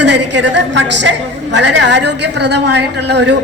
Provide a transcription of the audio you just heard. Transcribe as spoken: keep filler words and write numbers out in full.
ധരിക്കരുത്. പക്ഷെ വളരെ ആരോഗ്യപ്രദമായിട്ടുള്ള ഒരു.